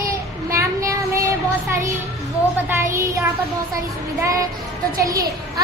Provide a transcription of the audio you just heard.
Ma'am ने हमें बहुत सारी वो बताई, यहाँ पर बहुत सारी सुविधा है। तो चलिए।